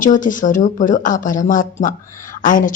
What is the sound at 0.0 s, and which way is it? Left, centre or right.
A woman's voice, left.